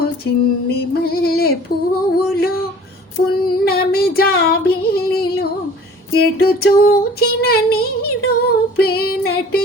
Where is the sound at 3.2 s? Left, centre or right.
Left.